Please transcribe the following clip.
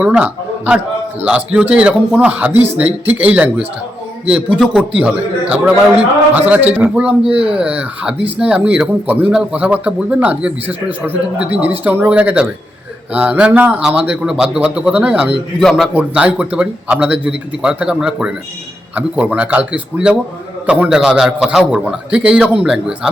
হলো না। আর লাস্টলি হচ্ছে এরকম কোনো হাদিস নেই, ঠিক এই ল্যাঙ্গুয়েজটা যে পুজো করতেই হবে। তারপর আবার উনি ভাষাটা চেঞ্জ, আমি বললাম যে হাদিস নেই, আপনি এরকম কমিউনাল কথাবার্তা বলবেন না, আজকে বিশেষ করে সরস্বতী পুজোর দিন জিনিসটা অন্যরকম জায়গায় যাবে। না না, আমাদের কোনো বাধ্যবাধকতা নেই, আমি পুজো আমরা নাই করতে পারি, আপনাদের যদি কিছু করার থাকে আপনারা করে নেন, আমি করবো না। কালকে স্কুল যাব, তখন দেখা হবে, আর কথাও বলবো না। ঠিক এইরকম ল্যাঙ্গুয়েজ।